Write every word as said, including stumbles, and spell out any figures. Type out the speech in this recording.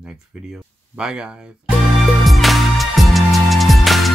Next video. Bye guys.